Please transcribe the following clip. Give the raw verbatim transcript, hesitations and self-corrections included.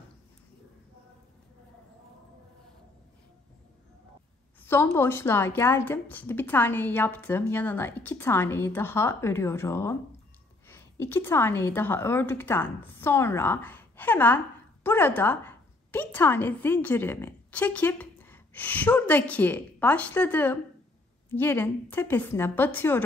Son boşluğa geldim. Şimdi bir taneyi yaptım. Yanına iki taneyi daha örüyorum. İki taneyi daha ördükten sonra hemen burada bir tane zincirimi çekip şuradaki başladığım yerin tepesine batıyorum.